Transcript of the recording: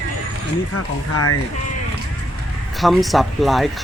อันนี้ค่าของไทย คำศัพท์หลาย